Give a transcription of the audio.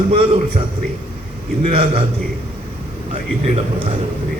ബഹദൂർ ശാസ്ത്രി ഇന്ദിരാഗാന്ധി ഇന്ത്യയുടെ പ്രധാനമന്ത്രി.